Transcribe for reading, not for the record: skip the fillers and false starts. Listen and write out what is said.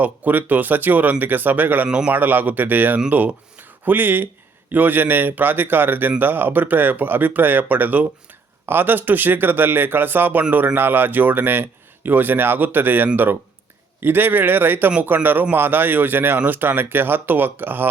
ಕುರಿತು ಸಚಿವರೊಂದಿಗೆ ಸಭೆಗಳನ್ನು ಮಾಡಲಾಗುತ್ತಿದೆ ಎಂದು ಹುಲಿ ಯೋಜನೆ ಪ್ರಾಧಿಕಾರದಿಂದ ಅಭಿಪ್ರಾಯ ಪಡೆದು ಆದಷ್ಟು ಶೀಘ್ರದಲ್ಲೇ ಕಳಸಾ ಬಂಡೂರಿ ನಾಲಾ ಜೋಡಣೆ ಯೋಜನೆ ಆಗುತ್ತದೆ ಎಂದರು. ಇದೇ ವೇಳೆ ರೈತ ಮುಖಂಡರು ಮಹದಾಯಿ ಯೋಜನೆ ಅನುಷ್ಠಾನಕ್ಕೆ 10.